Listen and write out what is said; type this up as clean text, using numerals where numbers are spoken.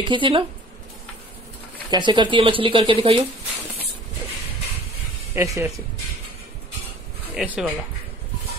देखी थी ना, कैसे करती है मछली, करके दिखाइए। ऐसे ऐसे ऐसे वाला।